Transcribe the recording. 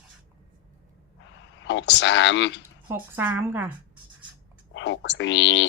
63 63ค่ะ 64